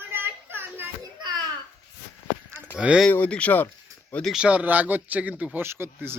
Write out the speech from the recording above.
এই ওদিক সর, ওদিক সর, রাগ হচ্ছে কিন্তু, ফোঁস করতেছে।